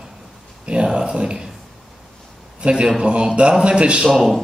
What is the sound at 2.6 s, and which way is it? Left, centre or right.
Speech, right.